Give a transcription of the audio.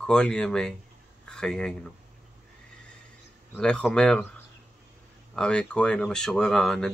כל ימי חיינו. אבל איך אומר אריה כהן, המשורר?